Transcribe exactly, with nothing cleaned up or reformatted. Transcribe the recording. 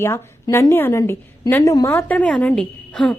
నన్నే అనండి, నన్ను మాత్రమే అనండి. హ.